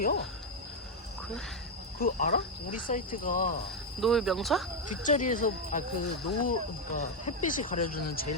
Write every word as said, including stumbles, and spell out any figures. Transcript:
그래? 그 알아? 우리 사이트가 노을 명소야? 뒷자리에서 아 그 노 그러니까 햇빛이 가려주는 제일.